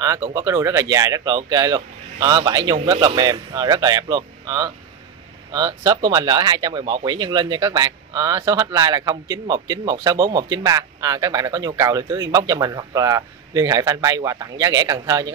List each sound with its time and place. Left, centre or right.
0.0 s speech: centre